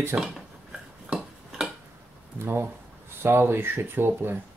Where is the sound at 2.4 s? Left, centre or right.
Right.